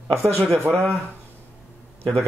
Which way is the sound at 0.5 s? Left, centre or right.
Right.